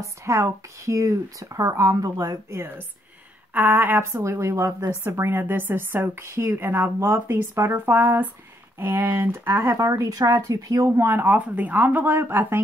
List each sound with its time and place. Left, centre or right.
0.0 s speech: right
3.5 s a woman's voice: right
11.1 s speech: right